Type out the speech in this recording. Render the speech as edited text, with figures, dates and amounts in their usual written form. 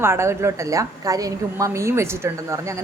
വാടക വീട്ടിലോട്ടല്ല. കാര്യം എനിക്ക് ഉമ്മ മീൻ വെച്ചിട്ടുണ്ടെന്ന് പറഞ്ഞു. അങ്ങനെ.